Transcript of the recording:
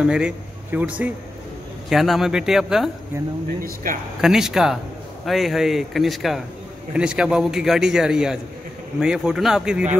मेरे क्यूट सी, क्या नाम है बेटे आपका? क्या नाम है? कनिष्का। कनिष्का, अरे हाय कनिष्का, कनिष्का बाबू की गाड़ी जा रही है आज। मैं ये फोटो ना आपकी वीडियो।